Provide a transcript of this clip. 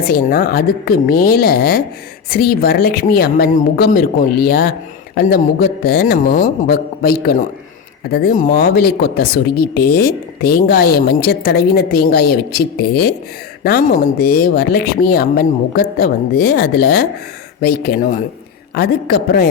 செய்யணும்னா அதுக்கு மேலே ஸ்ரீ வரலட்சுமி அம்மன் முகம் இருக்கும் இல்லையா, அந்த முகத்தை நம்ம வைக்கணும். அதாவது மாவிலை கொத்தை சொருகிட்டு தேங்காயை மஞ்சள் தடவின தேங்காயை வச்சுட்டு நாம் வந்து வரலட்சுமி அம்மன் முகத்தை வந்து அதில் வைக்கணும். அதுக்கப்புறம்.